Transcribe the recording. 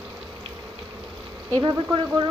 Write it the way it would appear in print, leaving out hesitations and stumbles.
এভাবে করে গরুর